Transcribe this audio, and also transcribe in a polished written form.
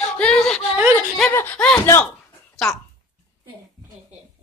No. Stop.